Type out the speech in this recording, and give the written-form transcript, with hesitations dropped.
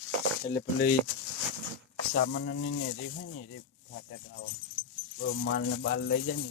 એટલે પેલી સામાનની ને રે હોય ને એ ફાટક આવે, માલને બહાર લઈ જાય ને.